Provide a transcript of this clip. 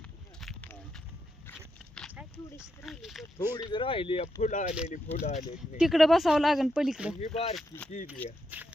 काय थोडीशीच राहिली. थोडीच राहिली, फुलं आलेली, फुलं आलेली. तिकडं बसावं लागन पलीकडं. ही बारकी केली.